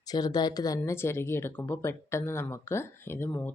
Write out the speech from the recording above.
ചെറുതായിട്ട് തന്നെ ചിരകിയെടുക്കുമ്പോൾ പെട്ടെന്ന് നമുക്ക് ഇത്.